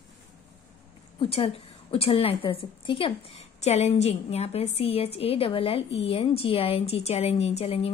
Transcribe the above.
उछलना एक तरह से, ठीक है। चैलेंजिंग, यहाँ पे CHALLENGING, challenging, challenging.